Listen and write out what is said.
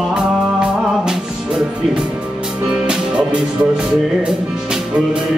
Once read a few of these verses.